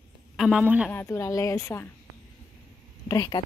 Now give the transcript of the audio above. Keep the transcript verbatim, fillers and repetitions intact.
Amamos la naturaleza. Rescatamos.